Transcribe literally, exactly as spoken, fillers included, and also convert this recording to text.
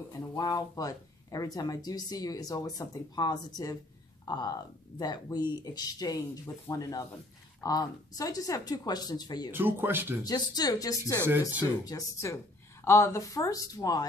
In a while, but every time I do see you, it's always something positive uh, that we exchange with one another. Um, so I just have two questions for you. Two questions. Just two, just two, She said two. just two, just two. Uh, the first one.